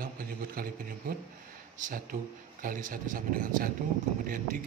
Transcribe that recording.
Penyebut kali penyebut, 1 kali 1 sama dengan 1, kemudian 3.